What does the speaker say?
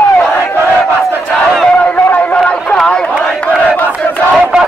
লড়াই লড়াই লড়াই চাই।